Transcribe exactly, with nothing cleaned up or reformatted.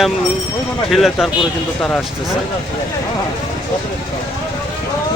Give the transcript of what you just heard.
ঠেলে তারপরে কিন্তু তারা আসতেছে।